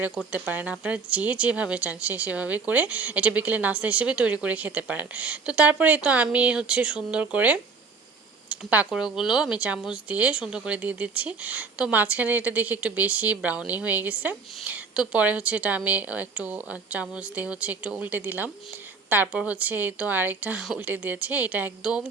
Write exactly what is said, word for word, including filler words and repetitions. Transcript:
করতে পারেন। আপনারা যে যেভাবে চান সে সেভাবে করে এটা বিকেলে নাস্তা হিসেবে তৈরি করে খেতে পারেন। তো তারপরে তো আমি হচ্ছে সুন্দর করে পাকোড়াগুলো আমি চামচ দিয়ে সুন্দর করে দিয়ে দিচ্ছি। তো মাঝখানে এটা দেখে একটু বেশি ব্রাউনি হয়ে গেছে, তো পরে হচ্ছে এটা আমি একটু চামচ দিয়ে হচ্ছে একটু উল্টে দিলাম। তারপর হচ্ছে এই তো আরেকটা উল্টে দিয়েছে। এটা একদম।